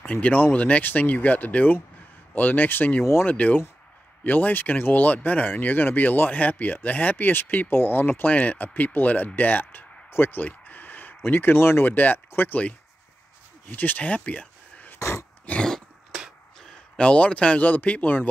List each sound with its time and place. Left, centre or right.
0.0 s speech: left
11.9 s speech: left
13.7 s speech: left
15.0 s dog: left
15.5 s throat clearing: left
16.5 s a sound: centre
17.0 s speech: left